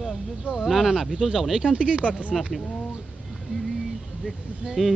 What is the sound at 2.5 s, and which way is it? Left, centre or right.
Speech, centre.